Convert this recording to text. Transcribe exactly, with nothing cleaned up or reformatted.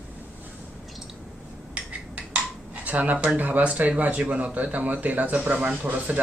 छान आपण ढाबा स्टाईल भाजी बनवतोय, त्यामुळे तेलाचं प्रमाण थोडंसं.